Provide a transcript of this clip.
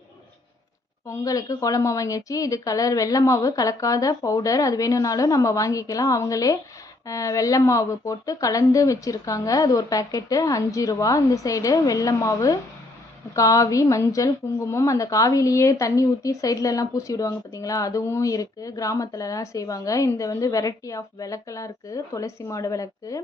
பொங்கலுக்கு கோலமாவு வாங்கியாச்சு. இது கலர் வெள்ளை மாவு கலக்காத பவுடர், அது வேணும்னாலும் நம்ம வாங்கிக்கலாம். அவங்களே வெள்ளை மாவு போட்டு கலந்து வச்சுருக்காங்க. அது ஒரு பேக்கெட்டு 5 ரூபா. இந்த சைடு வெள்ளை மாவு, காவி, மஞ்சள், குங்குமம். அந்த காவிலேயே தண்ணி ஊற்றி சைட்லலாம் பூசி விடுவாங்க பார்த்தீங்களா, அதுவும் இருக்குது. கிராமத்துலலாம் செய்வாங்க. இந்த வந்து வெரைட்டி ஆஃப் விளக்கெல்லாம் இருக்குது. துளசி மாடு விளக்கு.